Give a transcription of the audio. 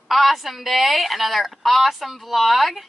Awesome day, another awesome vlog.